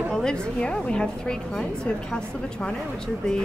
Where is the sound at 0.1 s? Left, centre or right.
Centre.